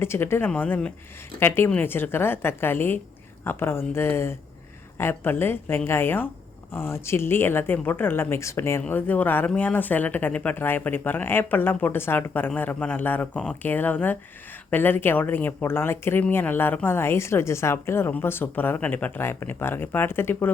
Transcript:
அடிச்சுக்கிட்டு நம்ம வந்து கட்டி பண்ணி வச்சுருக்கிற தக்காளி, அப்புறம் வந்து ஆப்பிள், வெங்காயம், சில்லி எல்லாத்தையும் போட்டு நல்லா மிக்ஸ் பண்ணிடுங்க. இது ஒரு அருமையான சேலட்டு, கண்டிப்பாக ட்ரை பண்ணி பாருங்கள். ஆப்பிள்லாம் போட்டு சாப்பிட்டு பாருங்களேன், ரொம்ப நல்லாயிருக்கும். ஓகே, இதில் வந்து வெள்ளரிக்காய் கூட நீங்கள் போடலாம். நல்லா கிருமியாக நல்லாயிருக்கும். அதை ஐஸில் வச்சு சாப்பிட்டு ரொம்ப சூப்பராக இருக்கும். கண்டிப்பாக ட்ரை பண்ணி பாருங்கள். இப்போ அடுத்த டிப்பு.